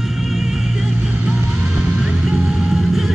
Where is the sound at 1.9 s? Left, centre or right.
Centre.